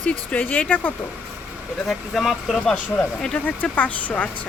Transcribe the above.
62। এই যে এটা কত? এটা থাকতেছে মাত্র 500 টাকা। এটা থাকছে 500। আচ্ছা।